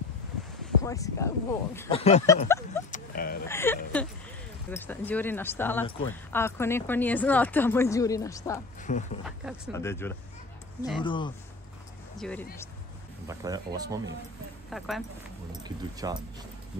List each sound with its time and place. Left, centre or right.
0.8 s speech: centre
2.9 s a sound: left
3.4 s speech: centre
8.8 s speech: left
9.2 s speech: centre
13.3 s speech: centre
15.6 s speech: centre